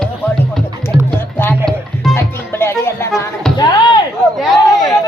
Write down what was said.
கோழி கொண்டு banner, cutting blade எல்லாம் நானு. டேய்.